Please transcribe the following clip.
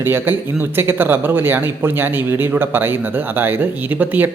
നെടിയാക്കൽ. ഇന്ന് ഉച്ചയ്ക്കത്തെ റബ്ബർ വിലയാണ് ഇപ്പോൾ ഞാൻ ഈ വീഡിയോയിലൂടെ പറയുന്നത്. അതായത് 28.